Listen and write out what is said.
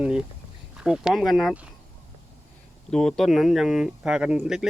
นี้ปลูกพร้อมกันนะครับ ดูต้นนั้นยังพากันเล็ก